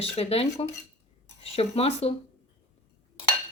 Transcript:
Швиденько, щоб масло.